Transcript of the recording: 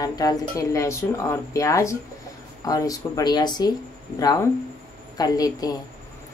डाल देते हैं लहसुन और प्याज और इसको बढ़िया से ब्राउन कर लेते हैं।